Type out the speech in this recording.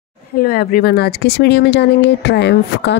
Hello everyone, आज की इस वीडियो में जानेंगे ट्रायम्फ का।